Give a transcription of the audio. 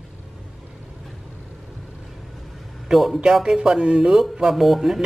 Trộn cho cái phần nước và bột nó.